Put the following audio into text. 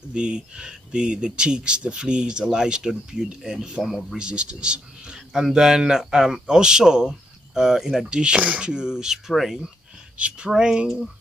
The ticks, the fleas, the lice don't build any form of resistance. And then also, in addition to spraying.